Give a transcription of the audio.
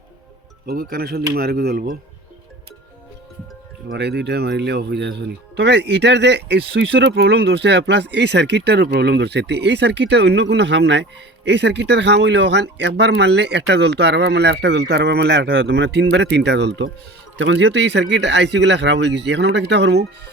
ওকে connection দিয়ে মারি জ্বলবো। এবার এই দুইটা মারিলে অফ হয়ে যায় শুনি। তো গাইস, এটার যে এই সুইচেরও প্রবলেম ধরছে, প্লাস এই সার্কিটটারও প্রবলেম ধরছে। তো এই সার্কিটটার অন্য কোনো হাম নাই। এই সার্কিটটার হাম হইলে ওখান একবার মারলে একটা জ্বলতো, আরবার মারলে একটা জ্বলতো, আরবার মারলে একটা জ্বলতো, মানে তিনবারে তিনটা জ্বলতো। তখন যেহেতু এই সার্কিট আইসিগুলো খারাপ হয়ে গেছে, এখন আমরা কিতা করবো?